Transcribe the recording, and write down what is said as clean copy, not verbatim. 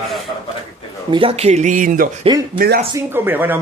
Mirá qué lindo. Él me da 5 meses. Bueno,